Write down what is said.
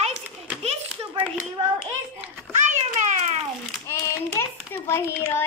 Guys, this superhero is Iron Man. And this superhero